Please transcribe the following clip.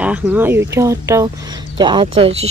Hả yêu cho trâu cho ai chơi.